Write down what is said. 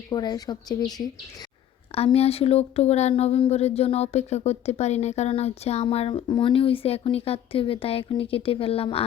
করে সবচেয়ে বেশি। আমি আসলে অক্টোবর আর নভেম্বরের জন্য অপেক্ষা করতে পারি না, কারণ হচ্ছে আমার মনে হয়েছে এখনই কাটতে হবে, তাই এখনই কেটে ফেললাম।